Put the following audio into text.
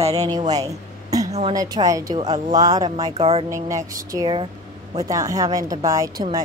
But anyway, I want to try to do a lot of my gardening next year without having to buy too much.